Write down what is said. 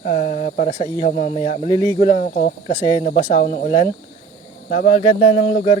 Para sa ihaw mamaya. Maliligo lang ako kasi nabasa ako ng ulan. Napakaganda ng lugar.